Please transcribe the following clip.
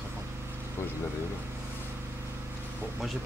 Moi, je l'avais là. Bon, moi j'ai